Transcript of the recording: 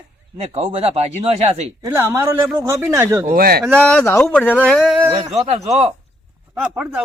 ને ઘઉં બધા ભાજી નો છે. એટલે અમારો લેબડો ખોપી નાખ્યો છે. ઓવે. એટલે જાવું પડશે એટલે. ઓવે, જો તાર જો. હા, પણ.